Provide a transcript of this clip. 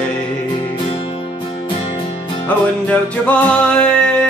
I wouldn't doubt you, boys.